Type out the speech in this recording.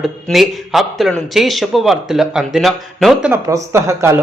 ఆప్తుల నుంచి శుభవార్తలు అందిన నూతన ప్రోత్సాహకాలు.